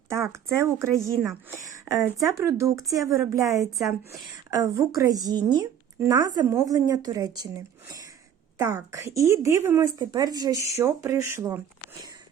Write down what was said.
Так, це Україна. Ця продукція виробляється в Україні на замовлення Туреччини. Так, і дивимось тепер вже, що прийшло.